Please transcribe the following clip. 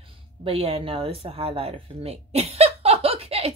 But yeah, no, it's a highlighter for me. Okay.